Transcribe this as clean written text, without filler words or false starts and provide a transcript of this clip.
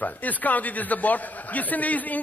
Is counted is the board. Gitsin de.